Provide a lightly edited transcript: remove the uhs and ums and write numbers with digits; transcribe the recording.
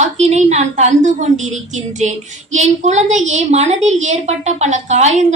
வாக்கினை நான் தந்து கொண்டிருக்கின்றேன். என் குழந்தையே, மனதில் ஏற்பட்ட பல காயங்கள்.